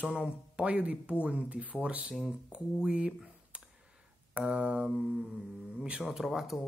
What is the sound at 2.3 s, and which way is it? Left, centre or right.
Speech, centre.